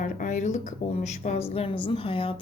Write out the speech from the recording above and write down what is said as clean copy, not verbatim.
Ayrılık olmuş bazılarınızın hayatı.